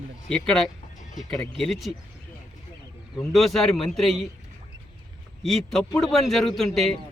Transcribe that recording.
ఇక్కడ గెలిచి రెండోసారి మంత్రి అయ్యి ఈ తప్పుడు పని జరుగుతుంటే.